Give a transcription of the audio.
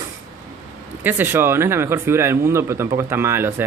Qué sé yo, no es la mejor figura del mundo, pero tampoco está mal, o sea.